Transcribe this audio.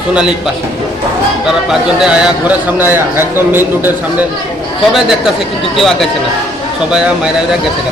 সোনালির পাশে। তারা পাঁচজনে আয়া ঘরের সামনে আয়া একদম মেইন রোডের সামনে সবাই দেখতেছে, কিন্তু কেউ আগাইছে না। সবাই মায়েরা গেছে।